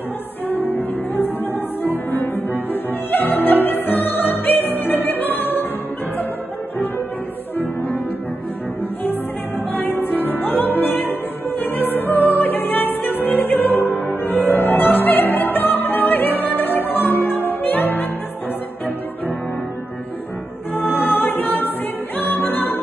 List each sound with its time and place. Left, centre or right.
0.5 s music: left
7.5 s music: left
9.0 s music: left
20.7 s music: left